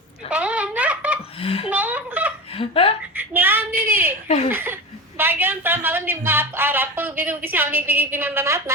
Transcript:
Oh, no. No. ನಾನ್ ಅಂದಿನಿ. ಭಾಗ್ಯವಂತ ಮೊದಲು ನಿಮ್ಮ ಅವ್ರ ಅಪ್ಪ ಬಿರು ಉಗಿಸಿ ಅವನಿಗೆ ಬಿಗಿ ನಂದನಾತ್.